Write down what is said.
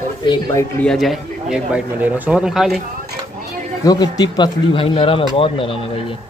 एक बाइट लिया जाए, एक बाइट में ले रहा हूँ। सोमा तुम खा ले। देखो कितनी पतली भाई, नरम है, बहुत नरम है भाई ये।